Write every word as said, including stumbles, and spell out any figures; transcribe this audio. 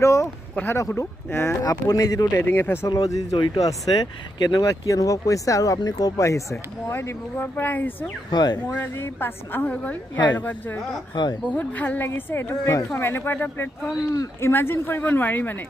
কথা এটা সুধোঁ, আপুনি যিটো ট্ৰেডিং এফ এছৰ লগত যি জড়িত আছে, কেনেকুৱা কি অনুভৱ কৰিছে আৰু আপুনি ক'ৰ পৰা আহিছে? মই ডিব্ৰুগড়ৰ পৰা আহিছোঁ। হয়। মোৰ আজি পাঁচ মাহ হৈ গ'ল ইয়াৰ লগত জড়িত। হয়। বহুত ভাল লাগিছে এইটো প্লেটফৰ্ম, এনেকুৱা এটা প্লেটফৰ্ম ইমাজিন কৰিব নোৱাৰি মানে।